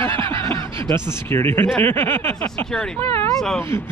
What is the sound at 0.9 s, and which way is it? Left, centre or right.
Speech, left.